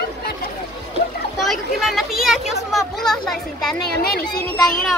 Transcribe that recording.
Tai kyllä mä tiedän, että jos mä vaan pulahtaisin tänne ja menisin, niin tää ei enää.